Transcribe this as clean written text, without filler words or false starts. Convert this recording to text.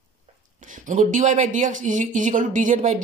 भनेको dy by dx is equal to dz by।